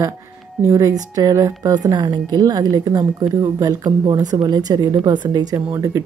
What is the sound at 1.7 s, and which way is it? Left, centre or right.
A woman's voice, right.